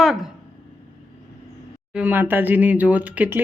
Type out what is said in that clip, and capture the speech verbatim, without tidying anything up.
માતાજીની જ્યોત કેટલી.